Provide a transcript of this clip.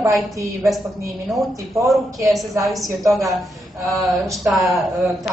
Gigabajti, besplatni minuti, poruke, sve zavisi od toga šta ta